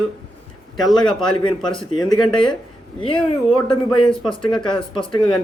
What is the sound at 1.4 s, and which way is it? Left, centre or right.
A man's voice, centre.